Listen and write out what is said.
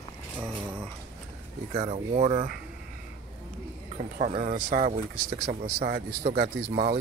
You got a water compartment on the side where you can stick something aside. You still got these MOLLE.